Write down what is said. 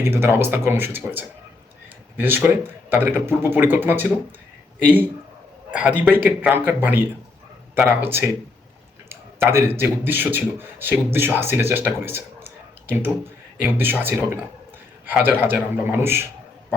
কিন্তু তারা অবস্থান কর্মসূচি করেছে। বিশেষ করে তাদের একটা পূর্ব পরিকল্পনা ছিল, এই হাদিবাইকে ট্রাম্প কার্ড বানিয়ে তারা হচ্ছে তাদের যে উদ্দেশ্য ছিল সেই উদ্দেশ্য হাসিলের চেষ্টা করেছে, কিন্তু এই উদ্দেশ্য হাসিল হবে না। হাজার হাজার আমরা মানুষ।